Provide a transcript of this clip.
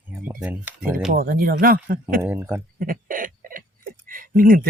เดี๋ยวมื้ออื่น สิได้พ้อกันอยู่ดอกเนาะ มื้ออื่นก่อน มีเงิน